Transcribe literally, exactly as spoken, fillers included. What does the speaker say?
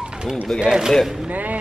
Ooh, look at that lip.